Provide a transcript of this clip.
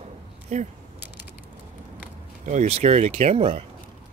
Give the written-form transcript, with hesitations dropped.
Here. Oh, you're scared of the camera.